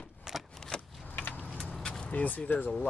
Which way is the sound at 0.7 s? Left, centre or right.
Centre.